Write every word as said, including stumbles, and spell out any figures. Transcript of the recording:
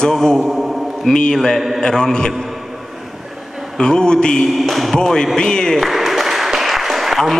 Zovu Mile Ronhill. Ludi boj bije, a